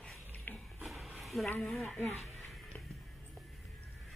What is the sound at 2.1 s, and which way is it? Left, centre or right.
Music, centre.